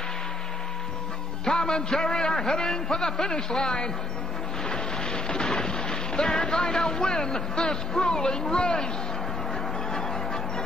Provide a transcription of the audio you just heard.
Tom and Jerry are heading for the finish line. They're going to win this grueling race.